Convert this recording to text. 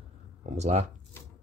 Vamos lá.